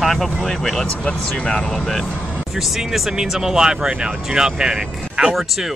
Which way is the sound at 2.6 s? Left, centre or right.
Centre.